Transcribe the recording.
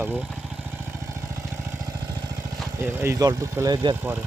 এই জলটুক ফেলে দেওয়ার পরে।